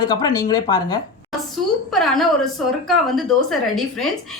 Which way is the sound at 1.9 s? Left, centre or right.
Centre.